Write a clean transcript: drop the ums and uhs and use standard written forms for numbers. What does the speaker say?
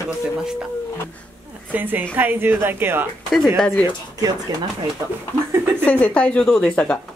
ごせました。先生に体重だけは先生体重気をつけなさいと。先生体重どうでしたか？